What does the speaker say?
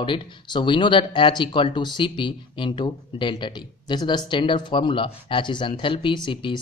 It. So we know that H equal to Cp into delta T. This is the standard formula. H is enthalpy, Cp is